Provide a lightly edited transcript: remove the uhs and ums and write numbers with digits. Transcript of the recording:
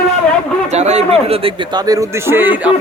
যারা এই ভিডিওটা দেখবে তাদের উদ্দেশ্যে এই।